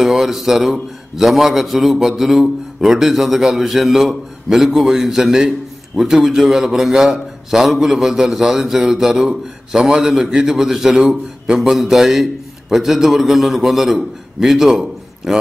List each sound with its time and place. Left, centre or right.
0.0 s a man's voice: centre